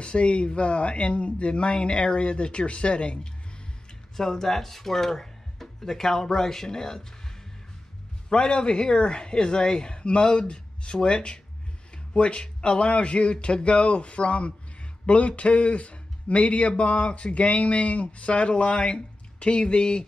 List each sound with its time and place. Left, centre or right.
0.0 s speech: left
4.2 s speech: centre
8.3 s speech: left